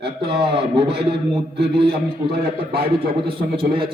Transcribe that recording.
একটা মোবাইলের মধ্যে দিয়ে আমি কোথায় একটা বাইরের জগতের সঙ্গে চলে যাচ্ছি।